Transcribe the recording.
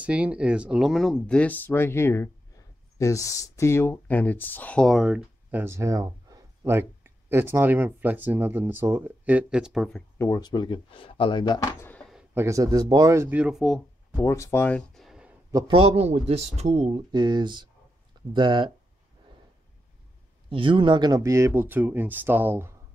Seen is aluminum. This right here is steel, and it's hard as hell. Like, it's not even flexing, nothing. So it's perfect. It works really good. I like that. Like I said, this bar is beautiful. It works fine. The problem with this tool is that you're not gonna be able to install.